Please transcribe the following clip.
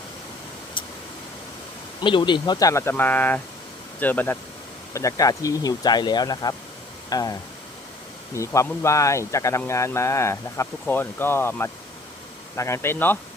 ไม่รู้ดิ นอกจากเราจะมาเจอบรรยากาศที่ฮิวใจแล้วนะครับ หนีความวุ่นวายจากการทำงานมานะครับ ทุกคนก็มา ลานกางเต็นท์เนาะ